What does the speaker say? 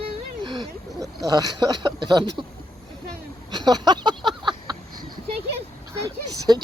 Verir misin? Efendim? Efendim. 8, 8.